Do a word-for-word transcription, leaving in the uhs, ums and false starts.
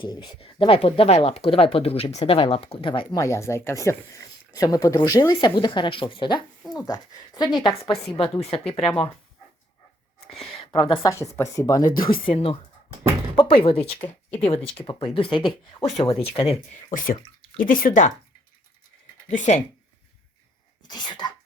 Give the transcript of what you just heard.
Давай, по- давай лапку, давай подружимося, давай лапку, давай, моя зайка, все. Все, ми подружилися, буде хорошо все, да? Ну да. Сьогодні і так спасибо, Дуся, ти прямо. Правда, Саші спасибо, а не Дусі, ну. Попий водички. Іди водички попий. Дуся, йди. Ось о водичка, диви. Ось о. Іди сюди. Дусянь. Іди сюди.